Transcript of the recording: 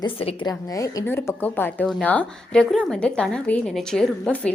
சிரிக்கிறாங்க. இன்னொரு பக்கம் பார்த்தோன்னா ரகுராம் வந்து தனாவையே நினச்சி ரொம்ப ஃபீல்.